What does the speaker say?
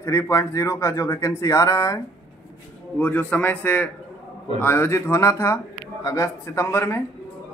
3.0 का जो वैकेंसी आ रहा है वो जो समय से आयोजित होना था अगस्त सितंबर में,